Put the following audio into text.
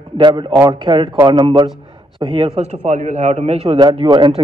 debit or credit card numbers. So here first of all you will have to make sure that you are entering